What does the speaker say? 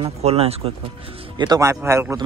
खोलना है इसको एक बार। ये तो माइक्रो फाइबर।